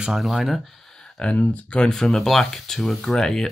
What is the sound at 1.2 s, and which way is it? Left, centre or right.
Speech, left.